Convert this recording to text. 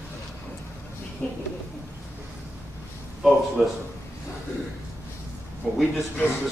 Folks, listen. When we dismiss this